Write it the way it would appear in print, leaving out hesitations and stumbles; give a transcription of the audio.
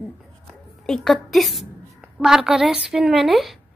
31 बार करा स्पिन मैंने।